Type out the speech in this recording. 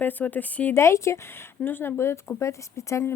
Записувати всі ідейки, нужно буде купити спеціальний.